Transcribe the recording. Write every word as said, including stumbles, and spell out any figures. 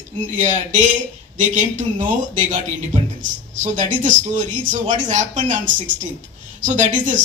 uh, day they came to know they got independence. So that is the story. So what has happened on sixteenth? So that is the